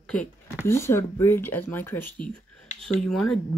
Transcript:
Okay, this is how to bridge as Minecraft Steve. So you want to